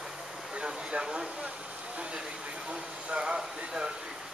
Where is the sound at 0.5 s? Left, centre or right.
Right.